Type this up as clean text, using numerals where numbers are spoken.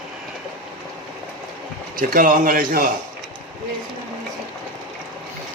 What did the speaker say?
చెక్క లవంగాలు వేసినావా? వేసిన.